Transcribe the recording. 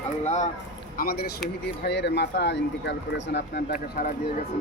আল্লাহ, আমাদের শহীদি ভাইয়ের মাতা ইন্তিকাল করেছেন, আপনার ডাকে সাড়া দিয়ে গেছেন।